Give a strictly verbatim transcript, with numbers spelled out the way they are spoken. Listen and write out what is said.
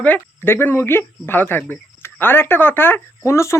দেখবেন মুরগি ভালো থাকবে। আর একটা কথা, কোনো সময়।